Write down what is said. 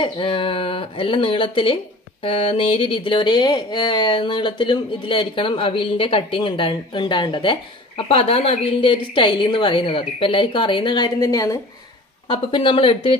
എല്ലാം നീളത്തിൽ നേരിയ രീതിയിൽ ഒരേ നീളത്തിലും ഇതിലായിരിക്കണം അവിയലിന്റെ കട്ടിങ് ഉണ്ടാകേണ്ടത്. അപ്പോൾ അതാണ് അവിയലിന്റെ ഒരു സ്റ്റൈൽ എന്ന് പറയുന്നത്. അതിപ്പോൾ എല്ലാവർക്കും അറിയുന്ന കാര്യം തന്നെയാണ്. അപ്പോൾ പിന്നെ നമ്മൾ എടുത്ത്